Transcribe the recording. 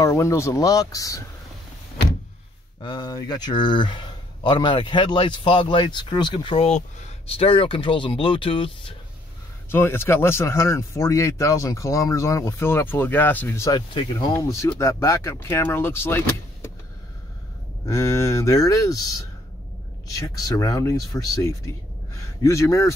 Power windows and locks. You got your automatic headlights, fog lights, cruise control, stereo controls, and Bluetooth. So it's got less than 148,000 kilometers on it. We'll fill it up full of gas if you decide to take it home. Let's see what that backup camera looks like. And there it is. Check surroundings for safety. Use your mirrors.